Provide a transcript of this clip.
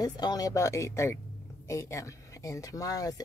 It's only about 8:30 a.m. and tomorrow is